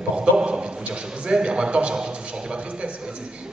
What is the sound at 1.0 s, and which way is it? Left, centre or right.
A man's voice, right.